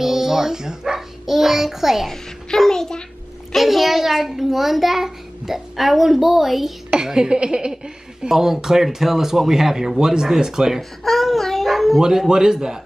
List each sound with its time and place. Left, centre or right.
0.0 s dog: centre
1.2 s speech: centre
2.0 s a child's voice: centre
3.5 s a child's voice: centre
6.9 s a woman's voice: centre
10.8 s babbling: centre
12.0 s speech: centre